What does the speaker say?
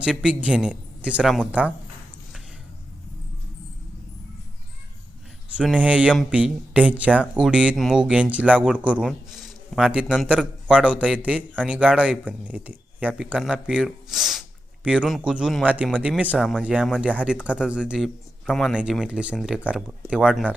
चे पीक घेणे. तिसरा मुद्दा, सुनेहे MP, ढेंचा, उडीद, मूग यांची लागवड करून मातीत नंतर वाढवता येते आणि गाडाई पण येते. या पिकांना पेरून कुजून मातीमध्ये मिसळा, म्हणजे यामध्ये हरित खताचं जे प्रमाण आहे जमिनीतले सेंद्रिय कार्बन ते वाढणार.